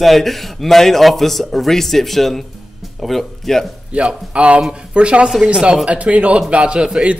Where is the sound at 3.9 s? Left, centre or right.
Right.